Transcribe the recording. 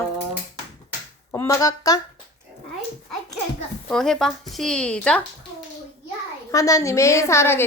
엄마가 할까? 아이, 제가. 어, 해봐. 시작. 고야이. 하나님의 살아계신.